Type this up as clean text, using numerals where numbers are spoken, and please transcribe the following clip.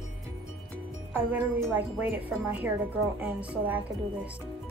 I literally like waited for my hair to grow in so that I could do this.